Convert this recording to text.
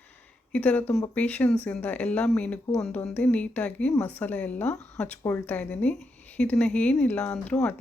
ಈ ಥರ ತುಂಬ ಪೇಷನ್ಸಿಂದ ಎಲ್ಲ ಮೀನಿಗೂ ಒಂದೊಂದೇ ನೀಟಾಗಿ ಮಸಾಲೆ ಎಲ್ಲ ಹಚ್ಕೊಳ್ತಾ ಇದ್ದೀನಿ. ಇದನ್ನು ಏನಿಲ್ಲ ಅಂದರೂ.